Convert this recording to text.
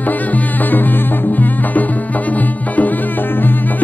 (no speech)